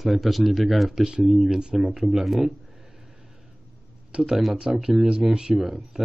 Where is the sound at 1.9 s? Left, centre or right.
Centre.